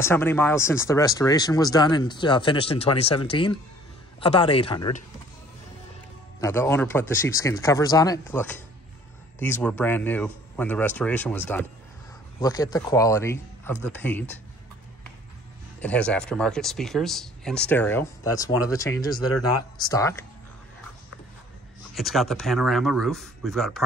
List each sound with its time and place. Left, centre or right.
0.0 s speech: centre
6.4 s speech: centre
15.8 s speech: centre
21.9 s speech: centre